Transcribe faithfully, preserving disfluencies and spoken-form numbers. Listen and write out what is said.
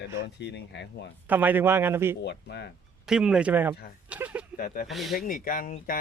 แต่โดนทีหนึ่งหายห่วง ทำไมถึงว่างั้นนะพี่ ปวดมาก ทิ่มเลยใช่ไหมครับ ใช่ แต่แต่เขามีเทคนิคการการ